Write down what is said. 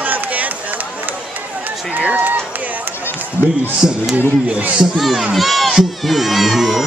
Is he here? Yeah. Maybe 7. It'll be a second and short 3 here.